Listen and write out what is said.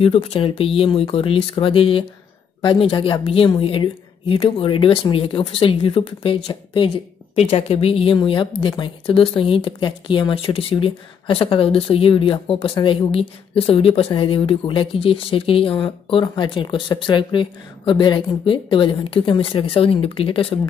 YouTube channel पे ये movie को रिलीज़ करवा दीजिए। बाद में जाके आप ये मूवी यूट्यूब और एडवांस मीडिया के ऑफिशियल यूट्यूब पे जाके भी ये मूवी आप देख पाएंगे। तो दोस्तों यहीं तक आज की हमारी छोटी सी वीडियो। आशा करता हूँ दोस्तों ये वीडियो आपको पसंद आई होगी। दोस्तों वीडियो पसंद आए तो वीडियो को लाइक कीजिए, शेयर कीजिए और हमारे चैनल को सब्सक्राइब करें और बेल आइकन पे दबा दें, क्योंकि हम इस तरह के साउथ इंडिया की लेटेस्ट।